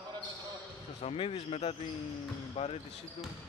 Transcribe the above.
Στομίδης μετά την παραίτησή του.